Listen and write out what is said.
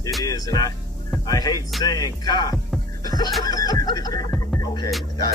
It is, and I hate saying cop. Okay.